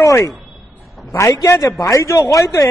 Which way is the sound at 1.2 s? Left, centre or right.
Left.